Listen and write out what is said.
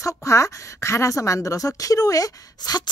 석화 갈아서 만들어서 키로에